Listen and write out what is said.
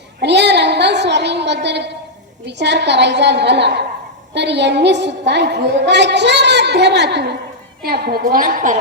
आणि या रंगनाथ स्वामींबद्दल विचार करायचा झाला तर यांनी सुद्धा योगाच्या माध्यमातून त्या भगवान.